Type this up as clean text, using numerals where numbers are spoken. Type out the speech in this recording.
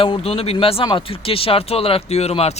Vurduğunu bilmez ama Türkiye şartı olarak diyorum artık.